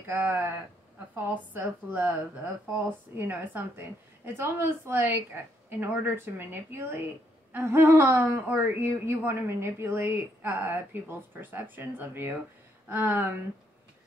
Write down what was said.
A false self-love, a false, you know, something. It's almost like in order to manipulate, or you want to manipulate people's perceptions of you.